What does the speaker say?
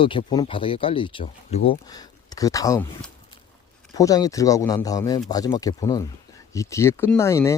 개포는 바닥에 깔려 있죠. 그리고 그 다음 포장이 들어가고 난 다음에 마지막 개포는 이 뒤에 끝라인에.